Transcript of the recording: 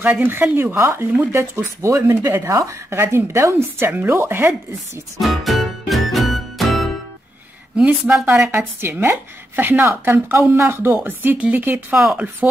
غادي نخليوها لمدة أسبوع، من بعدها غادي نبداو نستعملوا هاد الزيت. بالنسبة لطريقه الاستعمال فحنا كنبقاو ناخذوا الزيت اللي كيطفى الفوق.